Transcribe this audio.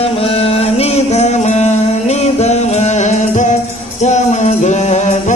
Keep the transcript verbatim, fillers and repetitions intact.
म नि ध म नि ध म ध ध म ग।